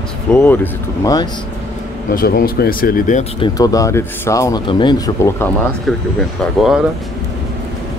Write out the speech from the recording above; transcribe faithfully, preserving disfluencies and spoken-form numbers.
As flores e tudo mais. Nós já vamos conhecer ali dentro, tem toda a área de sauna também. Deixa eu colocar a máscara que eu vou entrar agora.